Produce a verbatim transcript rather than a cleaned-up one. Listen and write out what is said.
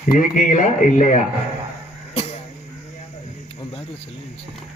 இருக்கீங்களா இல்லையா? உன் பேக்கில் செல்லு இருந்துச்சு.